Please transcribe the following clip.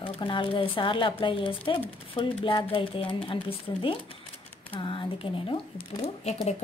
ఒక 4-5 సార్లు అప్లై చేస్తే ఫుల్ బ్లాక్గా అయితే అని అనిపిస్తుంది. అందుకే నేను ఇప్పుడు ఎక్కడెక్కడ.